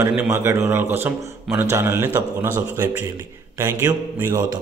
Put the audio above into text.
మరిన్ని మార్కెట్ వివరాల కోసం మన ఛానల్ని తప్పకుండా సబ్స్క్రైబ్ చేయండి. Thank you. Me Gautam.